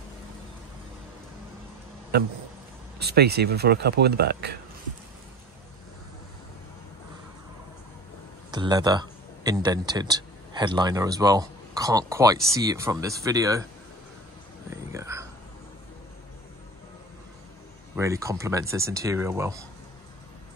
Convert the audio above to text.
And space even for a couple in the back. The leather indented headliner as well. Can't quite see it from this video. There you go. Really complements this interior well.